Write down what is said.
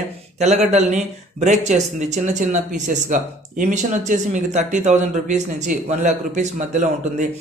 తెల్లగడ్డల్ని break చేస్తుంది చిన్న చిన్న పీసెస్గా. ఈ మిషన్ వచ్చేసి మీకు 30,000 రూపీస్ నుంచి 1 lakh rupees మధ్యలో ఉంటుంది.